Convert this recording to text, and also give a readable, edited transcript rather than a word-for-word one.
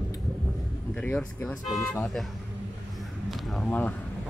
Interior sekilas bagus banget ya, normal lah.